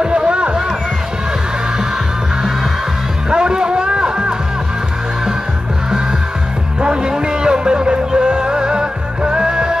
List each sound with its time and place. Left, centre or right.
0.0 s a sound: right
3.3 s music: right
6.8 s music: right